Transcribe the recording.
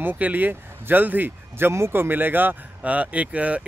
के लिए जल्द ही जम्मू को मिलेगा एक।